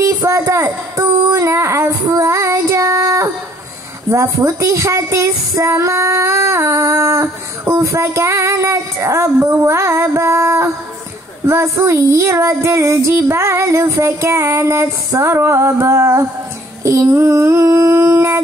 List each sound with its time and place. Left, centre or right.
0.0 s a sound: right
1.9 s child singing: right
4.1 s speech: right
18.1 s howl: right